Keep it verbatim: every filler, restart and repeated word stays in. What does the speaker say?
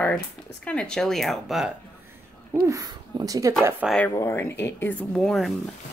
It was kinda chilly out, but oof, once you get that fire roaring, it is warm.